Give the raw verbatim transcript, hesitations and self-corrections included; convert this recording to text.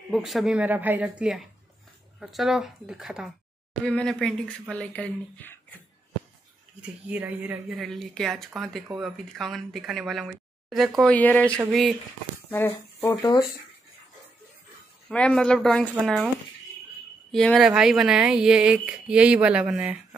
Book सभी मेरा भाई रख लिया है। और चलो दिखाता हूँ। अभी मैंने पेंटिंग सफाई करनी, ये रहा ये रहा ये रहा लेके आ चुका हूँ। देखो अभी दिखाऊंगा, दिखाने वाला हूँ। देखो ये रहे सभी मेरे फोटोज, मैं मतलब ड्राइंग्स बनाया हूँ। ये मेरा भाई बनाया है, ये एक यही वाला बनाया है।